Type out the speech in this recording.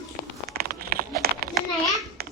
อยู่ไหนอะ